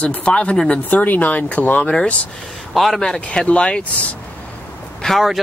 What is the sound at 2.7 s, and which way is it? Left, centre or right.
Speech, centre.